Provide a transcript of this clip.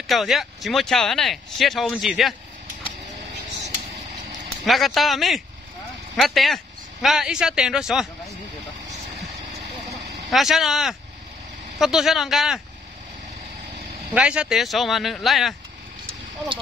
Cầu thế, chỉ một chào thế này, xe thầu mình gì thế? Ngã cái ta mi, ngã tiền, ngã ít sao tiền rồi sao? Ngã sao nó, có tôi sao nó cái, ngã ít sao tiền số mà nữa lại nè.